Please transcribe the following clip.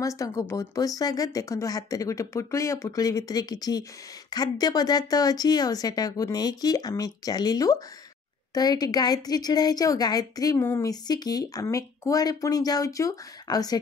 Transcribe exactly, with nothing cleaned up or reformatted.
ସମସ୍ତଙ୍କୁ ବହୁତ ବହୁତ ସ୍ୱାଗତ। ଦେଖନ୍ତୁ, ହାତରେ ଗୋଟେ ପୁଟୁଳି ଆଉ ପୁଟୁଳି ଭିତରେ କିଛି ଖାଦ୍ୟ ପଦାର୍ଥ ଅଛି, ଆଉ ସେଟାକୁ ନେଇକି ଆମେ ଚାଲିଲୁ। ତ ଏଇଠି ଗାୟତ୍ରୀ ଛିଡ଼ା ହେଇଛି, ଆଉ ଗାୟତ୍ରୀ ମୁଁ ମିଶିକି ଆମେ କୁଆଡ଼େ ପୁଣି ଯାଉଛୁ ଆଉ ସେ।